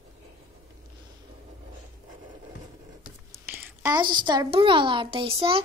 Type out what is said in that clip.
Əziz dostlar, buralarda isə